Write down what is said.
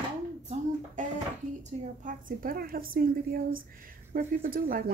Don't add heat to your epoxy, but I have seen videos where people do, like when